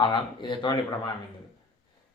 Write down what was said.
ஆனால் இது தோல்வி படமாக அமைந்தது.